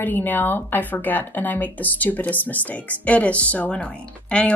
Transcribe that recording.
Already know I forget and I make the stupidest mistakes. It is so annoying. Anyway.